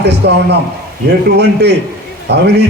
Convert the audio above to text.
ఇస్తా ఉన్నాం. ఎటువంటి అవినీతి.